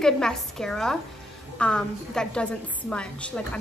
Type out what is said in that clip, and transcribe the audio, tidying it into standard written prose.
Good mascara that doesn't smudge. Like